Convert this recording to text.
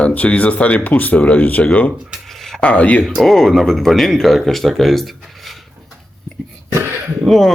Czyli zostanie puste w razie czego. A, o, nawet wanienka jakaś taka jest. No,